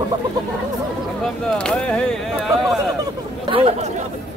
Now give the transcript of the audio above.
감사합니다. 에이, 에이, 아.